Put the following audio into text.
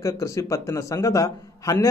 ಕೃಷಿ ಪತ್ತಿನ ಸಂಘದ 12.